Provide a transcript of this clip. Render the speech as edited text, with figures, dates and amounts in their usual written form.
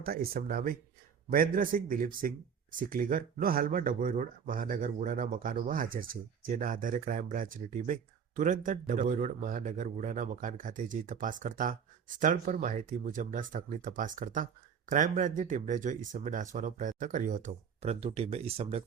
ઈસમ નામે મહેન્દ્રસિંહ દિલીપસિંહ સિકલીગરનો હાલમાં ડભોઈ રોડ મહાનગર વુડાના મકાનોમાં હાજર છે. જેના આધારે ક્રાઇમ બ્રાન્ચની ટીમે તુરંત જ ડભોઈ રોડ મહાનગર વુડાના મકાન ખાતે જઈ તપાસ કરતા સ્થળ પર માહિતી મુજબના સ્થળની તપાસ કરતા ક્રાઇમ બ્રાન્ચની ટીમને જોઈ ઈસમે નાસવાનો પ્રયત્ન કર્યો હતો, પરંતુ ટીમે ઈસમને